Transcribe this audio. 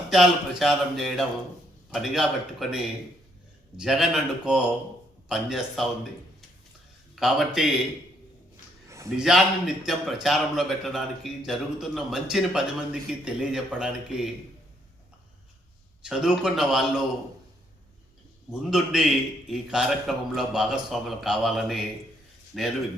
అసత్యాలు ప్రచారం చేయడం పనిగా పెట్టుకొని జగన్ అండుకో పనిచేస్తూ ఉంది. కాబట్టి నిజాన్ని నిత్యం ప్రచారంలో పెట్టడానికి, జరుగుతున్న మంచిని 10 మందికి తెలియజెప్పడానికి చదువుకున్న వాళ్ళు ముందుండి ఈ కార్యక్రమంలో భాగస్వాములు కావాలని నేను.